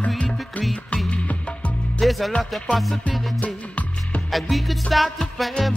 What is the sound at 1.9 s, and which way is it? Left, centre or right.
Music, centre.